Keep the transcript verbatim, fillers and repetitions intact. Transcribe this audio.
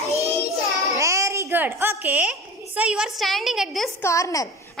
Very good. Okay. So you are standing at this corner.